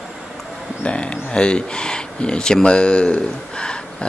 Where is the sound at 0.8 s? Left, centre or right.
Left.